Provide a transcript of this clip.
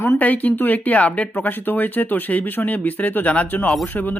এমনটাই কিন্তু একটি আপডেট প্রকাশিত হয়েছে। তো সেই বিষয় নিয়ে বিস্তারিত জানার জন্য অবশ্যই বন্ধুরা।